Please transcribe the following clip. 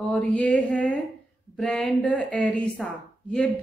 और ये है ब्रांड एरिसा। ये